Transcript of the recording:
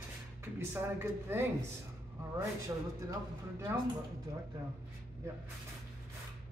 Could be a sign of good things. All right, shall we lift it up and put it down? Just let the duck down. Yep.